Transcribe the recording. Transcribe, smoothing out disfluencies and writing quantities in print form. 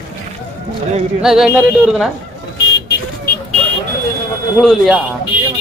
அண்ணா, இது என்ன ரேட்டு வருதுண்ணா? உங்களுக்கு இல்லையா?